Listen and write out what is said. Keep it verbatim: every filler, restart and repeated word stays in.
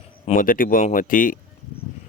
మొదటి బహుమతి.